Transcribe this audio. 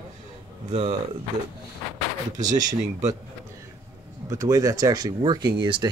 the positioning, but the way that's actually working is to